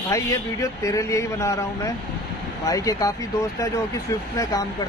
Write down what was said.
भाई ये वीडियो तेरे लिए ही बना रहा हूँ मैं। भाई के काफ़ी दोस्त है जो कि स्विफ्ट में काम करते।